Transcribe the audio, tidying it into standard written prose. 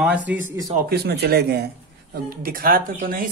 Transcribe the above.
नवाज शरीफ इस ऑफिस में चले गए हैं, दिखा तो नहीं।